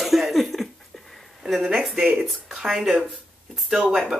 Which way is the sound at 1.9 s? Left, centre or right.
Centre.